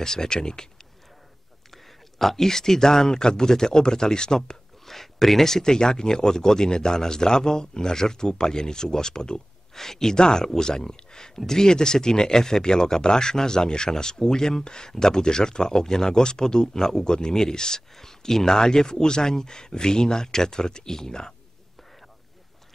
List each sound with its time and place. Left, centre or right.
0.0 s speech: left
2.1 s speech: centre
4.8 s speech: centre